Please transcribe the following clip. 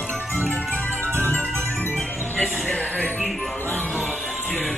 This is gonna hurt you a lot more than it's gonna.